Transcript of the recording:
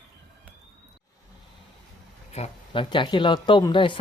ครับหลังจากที่เราต้มได้